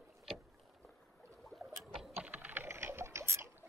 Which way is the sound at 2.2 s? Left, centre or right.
Right.